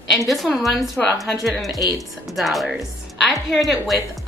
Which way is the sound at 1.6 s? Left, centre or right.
Left.